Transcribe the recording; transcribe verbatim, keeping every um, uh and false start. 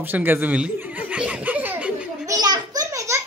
Option कैसे मिली? बिलासपुर में जो।